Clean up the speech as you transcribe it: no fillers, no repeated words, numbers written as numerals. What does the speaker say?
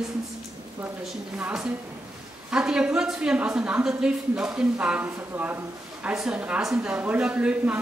Vorpreschende Nase, hatte ihr kurz vor ihrem Auseinanderdriften noch den Wagen verdorben, als so ein rasender Rollerblödmann.